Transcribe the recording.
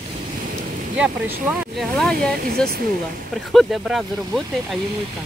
Я прийшла, лягла я і заснула. Приходить брат з роботи, а йому й каже.